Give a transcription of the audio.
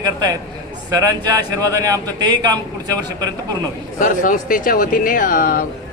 करतायत. सरांच्या आशीर्वादाने आमचं तेही काम पुढच्या वर्षीपर्यंत पूर्ण होईल. सर, संस्थेच्या वतीने.